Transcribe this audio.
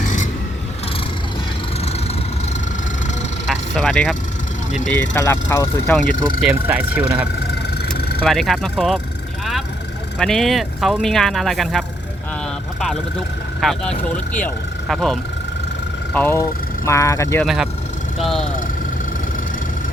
อ่ะสวัสดีครับ ยินดีต้อนรับเข้าสู่ช่อง YouTube เจมส์สายชิวนะครับ สวัสดีครับน้องโคก ครับ วันนี้เขามีงานอะไรกันครับ พระป่ารถบรรทุก ครับ แล้วก็โชว์รถเกี่ยว ครับผมเขามากันเยอะไหมครับ ก็